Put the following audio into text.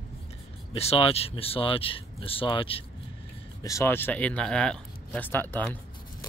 Massage, massage, massage, massage that in like that. That's that done.